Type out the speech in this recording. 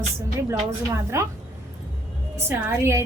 వస్తుంది బ్లౌజ్ మాత్రం. శారీ.